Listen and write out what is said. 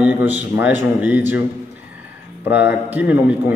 Amigos, mais um vídeo. Para quem não me conhece,